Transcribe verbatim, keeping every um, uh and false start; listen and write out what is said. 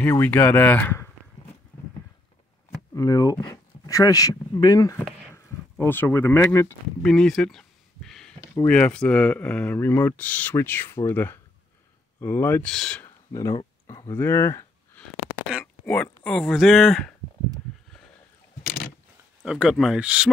Here we got a little trash bin, also with a magnet beneath it. We have the uh, remote switch for the lights that are over there, and one over there. I've got my smoke.